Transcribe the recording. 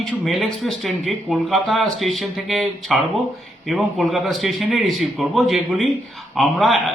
কিছু mail express ট্রেনকে Kolkata station থেকে ছাড়বো এবং কলকাতা স্টেশনে রিসিভ করব, যেগুলি আমরা